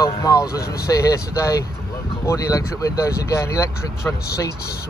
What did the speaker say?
Miles as we see here today. All the electric windows again, electric front seats.